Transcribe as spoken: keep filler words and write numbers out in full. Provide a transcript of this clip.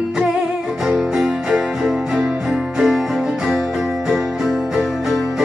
Man.